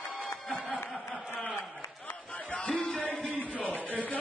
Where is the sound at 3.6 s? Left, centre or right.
Left.